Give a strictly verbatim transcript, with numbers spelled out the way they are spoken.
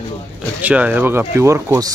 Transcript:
अच्छा, हे बघा, प्युअर कोस.